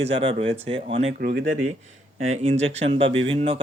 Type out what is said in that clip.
যারা রয়েছে অনেক রোগীদেরই ইনজেকশন বা বিভিন্ন।